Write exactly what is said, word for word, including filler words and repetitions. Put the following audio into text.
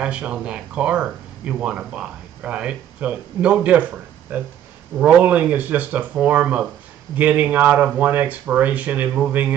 On that car you want to buy, right? So no different. That rolling is just a form of getting out of one expiration and moving.